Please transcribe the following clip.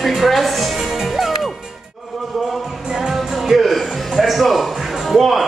Press. No. Go, go, go. Good. Let's go. 1.